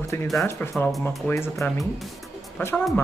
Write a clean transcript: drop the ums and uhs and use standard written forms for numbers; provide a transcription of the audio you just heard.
Oportunidade pra falar alguma coisa pra mim. Pode falar mal.